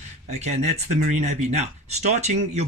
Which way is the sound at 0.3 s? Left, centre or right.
Centre.